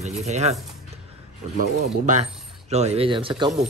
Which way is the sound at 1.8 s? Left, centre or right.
Right.